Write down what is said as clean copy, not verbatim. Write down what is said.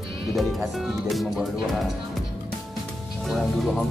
Itu dari hati, dari membuat luar. Orang dulu Hong.